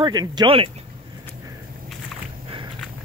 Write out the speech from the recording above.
Freaking gun it.